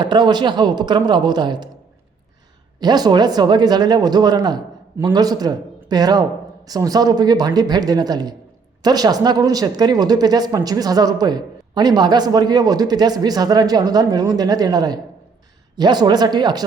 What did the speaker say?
18 वर्षे हा उपक्रम राबवत आहेत. या सोहळ्यात सहभागी झालेल्या वधूवरांना मंगळसूत्र, पेहराव, संसारोपयोगी भांडी भेट देण्यात आली. तर शासनाकडून शेतकरी वधूपित्यास 25,000 रुपये आणि मागासवर्गीय वधूपित्यास 20,000चे अनुदान मिळवून देण्यात येणार आहे. या सोहळ्यासाठी अक्षता.